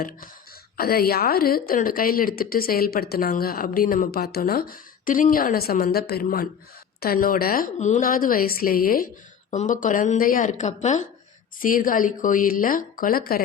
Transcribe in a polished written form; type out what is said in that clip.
அதை யார் தன்னோட கையில் எடுத்துட்டு செயல்படுத்தினாங்க அப்படின்னு நம்ம பார்த்தோன்னா திருஞான சம்பந்த பெருமான். தன்னோட 3வது வயசுலேயே ரொம்ப குழந்தையா இருக்கப்ப சீர்காழி கோயிலில் கொலக்கரை.